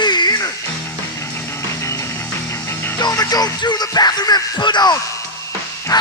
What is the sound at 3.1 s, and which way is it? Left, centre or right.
Music, left.